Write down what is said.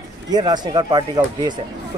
ये राष्ट्रीय पार्टी का उद्देश्य है।